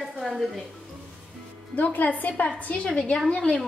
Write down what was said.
80 degrés. Donc là c'est parti, je vais garnir les